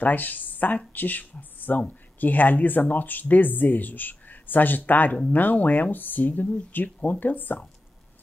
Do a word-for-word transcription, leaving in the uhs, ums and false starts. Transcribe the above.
Traz satisfação, que realiza nossos desejos. Sagitário não é um signo de contenção.